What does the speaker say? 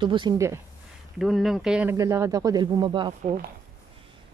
Tubos hindi. Doon lang kaya naglalakad ako dahil bumaba ako.